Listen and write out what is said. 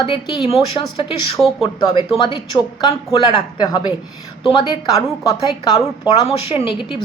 তোমাদেরকে ইমোশনসটাকে শো করতে হবে, তোমাদের চোখ কান খোলা রাখতে হবে, তোমাদের কারুর কথায় কারুর পরামর্শের নেগেটিভ।